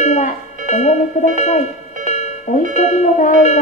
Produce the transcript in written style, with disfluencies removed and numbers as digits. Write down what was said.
はおやめください。お急ぎの場合は。